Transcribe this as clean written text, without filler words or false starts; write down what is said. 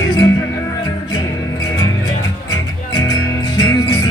She's my pride and joy. She's my